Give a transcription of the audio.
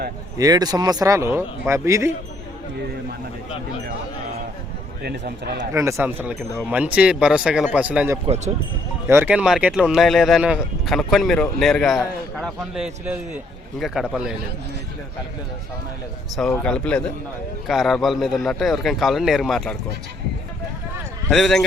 7 సంవత్సరాలు. ఇది? ఇది మొన్న తెచ్చింది 2 సంవత్సరాలు. 2 సంవత్సరాల కింద. మంచి భరోసా గల పశువులు అని చెప్పుకోవచ్చు. ఎవరికైనా మార్కెట్లో ఉన్నాయా లేదా అని కనుక్కొని మీరు నేరుగా. కడపండ్లు వేసలేదు ఇది. ఇంకా కడపలో వేయలేదు. వేసలేదు, కలపలేదు, సౌన లేదు. సో కలపలేదు, కారాబాల మీద ఉన్నట్టు. ఎవరికైనా కావాలని నేరుగా మాట్లాడుకోవచ్చు. అదేవిధంగా.